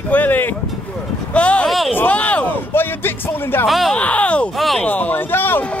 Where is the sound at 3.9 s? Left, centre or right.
Centre.